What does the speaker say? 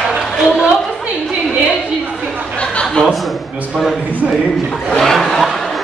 O lobo, sem entender, disse: Nossa, meus parabéns a ele.